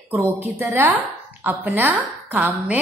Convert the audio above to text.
Crow की तरह अपना काम में।